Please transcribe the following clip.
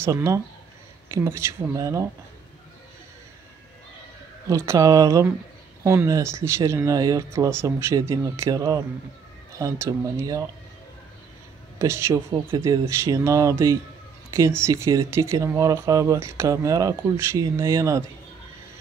وصلنا كما كتشوفوا معنا الكرارم والناس اللي شارينا هي الكلاسة. مشاهدينا الكرام، هانتوما هنايا باش تشوفوا كدير داكشي ناضي، كاين sécurité، كاين مراقبة الكاميرا، كلشي هنايا ناضي.